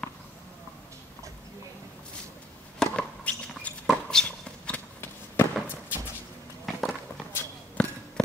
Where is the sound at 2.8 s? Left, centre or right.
Centre.